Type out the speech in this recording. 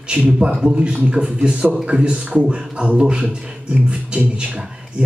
Черепа булыжников висок к виску, а лошадь им в темечко. И